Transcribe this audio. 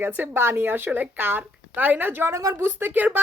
গেছে বাণী আসলে কার, তাই না? জনগণ বুঝতে কি আর।